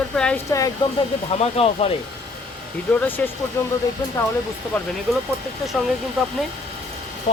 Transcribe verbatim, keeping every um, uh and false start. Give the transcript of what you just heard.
প্রাইসটা একদম থাকবে ধামাকা অফারে। ভিডিওটা শেষ পর্যন্ত দেখবেন, তাহলে বুঝতে পারবেন। এগুলো প্রত্যেকটার সঙ্গে কিন্তু আপনি।